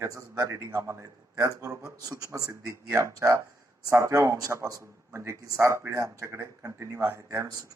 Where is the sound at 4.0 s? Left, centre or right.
Right.